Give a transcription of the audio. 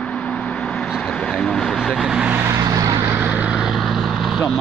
Just have to hang on for a second. It's not